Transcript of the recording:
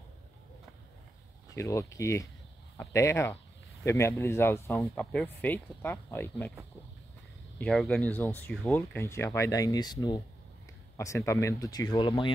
Tirou aqui a terra, ó. Permeabilização tá perfeita, tá? Olha aí como é que ficou. Já organizou uns tijolos, que a gente já vai dar início no assentamento do tijolo amanhã.